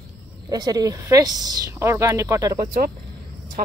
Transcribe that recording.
यसरी fresh organic कटहरको chop.